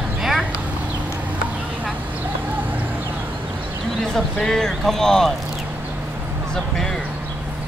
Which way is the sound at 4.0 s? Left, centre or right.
Centre.